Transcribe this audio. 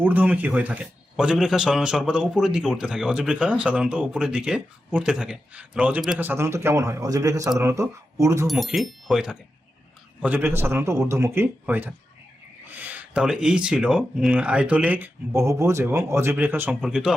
ঊর্ধ্বমুখী হয়ে থাকে। অজীব রেখা সর্বদা উপরের দিকে উঠতে থাকে। অজীব রেখা সাধারণত উপরের দিকে উঠতে থাকে। তাহলে অজীব রেখা সাধারণত কেমন হয়? অজীব রেখা সাধারণত ঊর্ধ্বমুখী হয়ে থাকে। অজীব রেখা সাধারণত ঊর্ধ্বমুখী হয়ে থাকে। তাহলে এই ছিল আয়তলেখ, বহুভুজ এবং অজীব রেখা সম্পর্কিত।